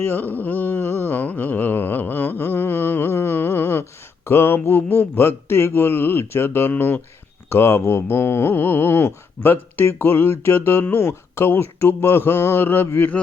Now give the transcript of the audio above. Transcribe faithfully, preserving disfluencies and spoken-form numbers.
కావుము భక్తి గొల్చదను కావుము భక్తి కొల్చదను కౌస్తుభహార విర.